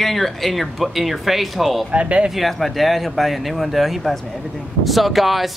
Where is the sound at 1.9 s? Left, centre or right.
Right.